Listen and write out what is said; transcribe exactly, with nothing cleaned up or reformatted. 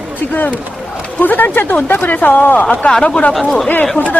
지금 보수단체도 온다 그래서 아까 알아보라고, 예, 보수단.